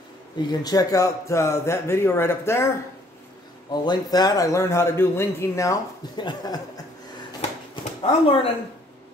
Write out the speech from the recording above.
You can check out that video right up there. I'll link that. I learned how to do linking now. I'm learning.